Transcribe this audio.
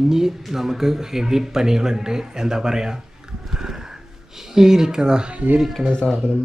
ഇനി നമുക്ക് ഹെവി പണികളുണ്ട്. എന്താ പറയുക, ഈ ഇരിക്കുന്ന സാധനം.